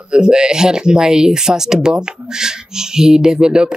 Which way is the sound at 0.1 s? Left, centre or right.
Right.